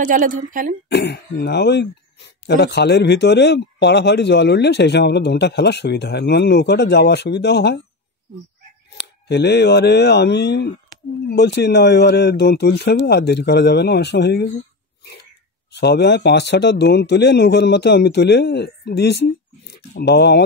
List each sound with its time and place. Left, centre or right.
0.0 s a woman's voice: right
0.8 s speech: left
8.9 s speech: left
15.7 s speech: left